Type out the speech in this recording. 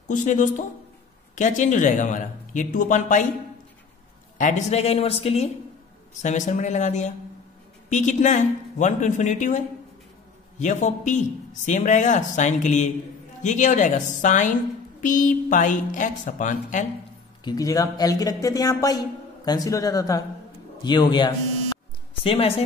कुछ नहीं दोस्तों, क्या चेंज हो जाएगा हमारा, ये 2 अपान पाई एडिस रहेगा इनवर्स के लिए, समेशन मैंने लगा दिया। P कितना है, 1 टू इन्फिनिटी है, F of P same रहेगा साइन के लिए, ये क्या हो जाएगा sine p pi x upon L, क्योंकि जगह हम एल की रखते थे यहाँ पाई कैंसिल हो जाता था, ये हो गया। सेम ऐसे।